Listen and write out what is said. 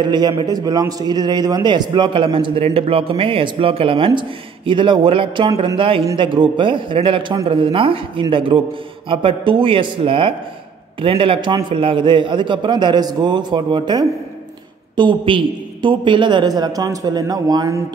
Beryllium, it is belongs to இது வந்து S black elements. இந்த ரெண்டு பிளாக்குமே S black elements. இதில் ஒரு எலக்ட்ரான் இருந்தால் இந்த குரூப்பு, ரெண்டு எலக்ட்ரான் இருந்ததுன்னா இந்த குரூப். அப்போ 2sல ரெண்டு எலக்ட்ரான் ஃபில் ஆகுது. அதுக்கப்புறம் there is go for what 2p. 2pயில் there is electrons fill என்ன 1.